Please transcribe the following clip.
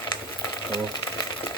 Oh.